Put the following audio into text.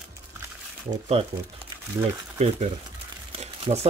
Вот так вот, Black Pepper. На